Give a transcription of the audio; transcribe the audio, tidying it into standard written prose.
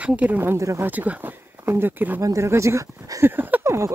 산길을 만들어가지고 임도길을 만들어가지고.